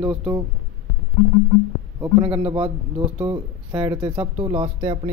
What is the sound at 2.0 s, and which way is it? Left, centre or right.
Speech, centre.